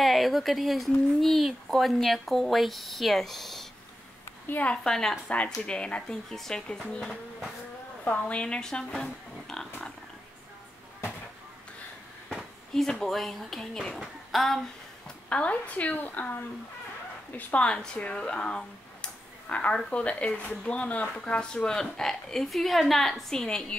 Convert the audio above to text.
Hey, look at his knee. Goodness gracious. He had fun outside today, and I think he scraped his knee falling or something. I don't know. He's a boy. What can you do? I like to respond to our article that is blown up across the world. If you have not seen it, you